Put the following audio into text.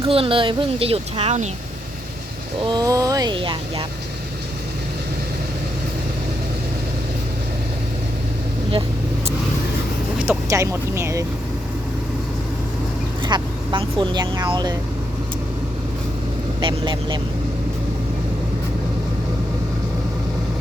คืนเลยเพิ่งจะหยุดเช้านี่ โอ้ย อย่ายับ เยอะ โอ้ยตกใจหมดอีแม่เลย ขัดบังฝุ่นยังเงาเลย แหลมแหลมแหลม